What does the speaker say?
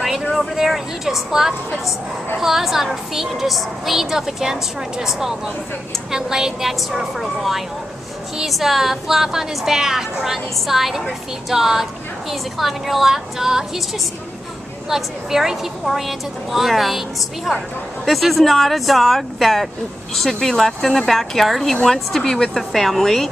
Right over there, and he just flopped, put his paws on her feet, and just leaned up against her and just fell over and laid next to her for a while. He's a flop on his back or on his side at your feet dog. He's a climb in your lap dog. He's just like very people-oriented, loving sweetheart. This is not a dog that should be left in the backyard. He wants to be with the family.